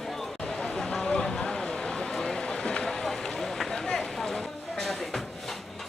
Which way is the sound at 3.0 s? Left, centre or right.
Centre.